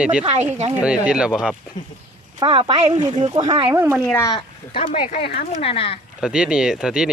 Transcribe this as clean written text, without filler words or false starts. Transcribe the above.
นี่ติด มาถ่ายเฮ็ดหยัง ตอนนี้ติดแล้วบ่ครับ ฟ้าวไป มึงสิถือกูหายมึงมื้อนี้ล่ะ กำไว้ไข่หามึงนั่นน่ะ ถ้าติดนี่